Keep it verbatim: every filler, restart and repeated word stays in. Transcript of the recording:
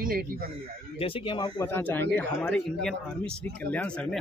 जैसे कि हम आपको बताना चाहेंगे, हमारे Indian army Shri Kalyan sir ने।